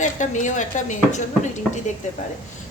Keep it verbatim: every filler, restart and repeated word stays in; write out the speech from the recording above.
একটা মেয়েও একটা মেয়ের জন্য রিডিংটি দেখতে পারে।